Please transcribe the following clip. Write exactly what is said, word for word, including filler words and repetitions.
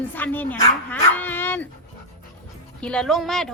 สั่นเฮ็ดหยังอยู่หัน ทีละลงมา